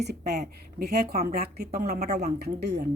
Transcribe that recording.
28 มีแค่ความรักที่ต้องระมัดระวังทั้งเดือน